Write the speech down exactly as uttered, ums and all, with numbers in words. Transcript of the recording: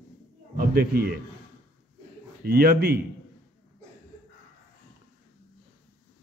अब देखिए, यदि।